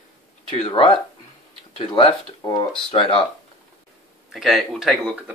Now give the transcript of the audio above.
To the right, to the left, or straight up. Okay, we'll take a look at the